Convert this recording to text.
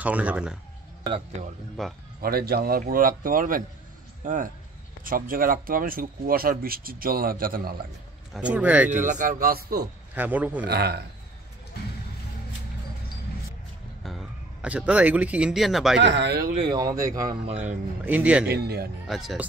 খাওয়ানো যাবে না, রাখতে পারবেন। বাহ। ঘরের জানলার পুরো রাখতে পারবেন, হ্যাঁ সব জায়গায় রাখতে পারবেন, শুধু কুয়াশার বৃষ্টির জল না যাতে না লাগে। প্রচুর ভ্যারাইটি এলাকার গাছ তো। হ্যাঁ, মরুভূমি। হ্যাঁ। আচ্ছা দাদা, এগুলি কি ইন্ডিয়ান না বাইরে? হ্যাঁ, এগুলি আমাদের এখানে মানে ইন্ডিয়ান। ইন্ডিয়ান। আচ্ছা।